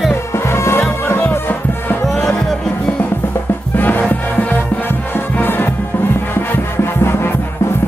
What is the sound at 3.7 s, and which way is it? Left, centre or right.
Music, left.